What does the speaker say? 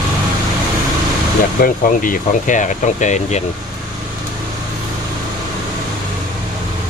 อยากเบิ่งของดีของแท้ก็ต้องใจเย็นๆ